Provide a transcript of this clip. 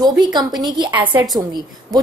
जो भी कंपनी की एसेट्स होंगी वो।